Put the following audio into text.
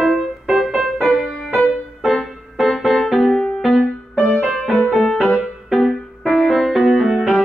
(no speech)